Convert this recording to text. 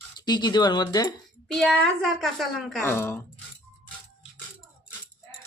কি কি দেওয়ার মধ্যে? পেঁয়াজ আর কাঁচা লঙ্কা। ও।